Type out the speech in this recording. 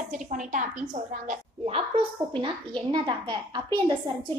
Surgery பண்ணிட்டேன் அப்படின்னு சொல்றாங்க. லாப்ரோஸ்கோபினா என்னதாங்க? அப்படி அந்த சர்ஜரி